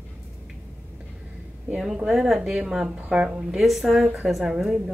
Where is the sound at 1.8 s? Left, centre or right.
Centre.